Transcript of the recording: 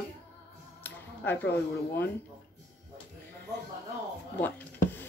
I probably would have won. But.